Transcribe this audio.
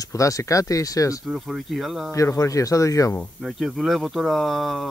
Σπουδάσει κάτι, είσαι; Πληροφορική, αλλά. Πληροφορική, σαν το γιο μου. Ναι, και δουλεύω τώρα.